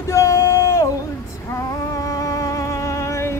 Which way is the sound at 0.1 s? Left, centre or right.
Left.